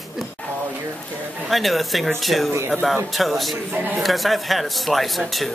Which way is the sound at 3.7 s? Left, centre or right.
Right.